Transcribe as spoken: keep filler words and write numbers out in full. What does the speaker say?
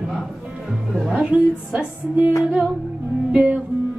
Ложится снегом белым.